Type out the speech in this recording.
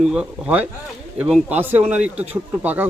হয় এবং পাশে ওনার একটা ছোট্ট পাকা।